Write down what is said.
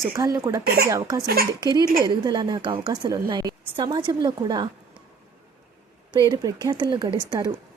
సుఖాలను కూడా పెరిగే అవకాశం ఉంది. కెరీర్లో ఎదుగుదల అనేక అవకాశాలు ఉన్నాయి. సమాజంలో కూడా పేరు ప్రఖ్యాతులను గడిస్తారు.